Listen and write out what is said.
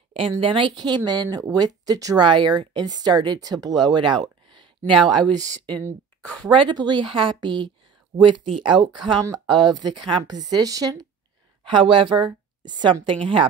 And then I came in with the dryer and started to blow it out. Now, I was incredibly happy with the outcome of the composition. However, something happened.